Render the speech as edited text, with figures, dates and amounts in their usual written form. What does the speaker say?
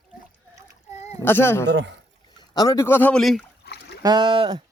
আচ্ছা, আমরা একটু কথা বলি।